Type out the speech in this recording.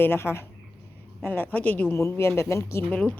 นะคะ นั่นแหละเขาจะอยู่หมุนเวียนแบบนั้นกินไม่รู้